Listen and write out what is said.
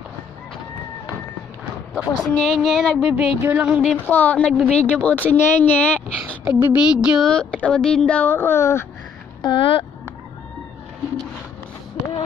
Ito po si Nyenye, nagbibideo lang din po. Nagbibideo po si Nyenye. Nagbibideo. Ito din daw ako. Ah.